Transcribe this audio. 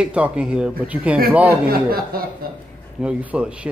TikTok in here, but you can't vlog in here. You know, you full of shit.